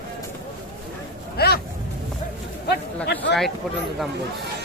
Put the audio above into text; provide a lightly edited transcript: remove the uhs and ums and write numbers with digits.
1,60,000 পর্যন্ত দাম বলছে।